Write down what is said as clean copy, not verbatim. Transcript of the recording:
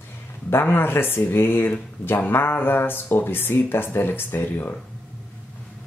Van a recibir llamadas o visitas del exterior.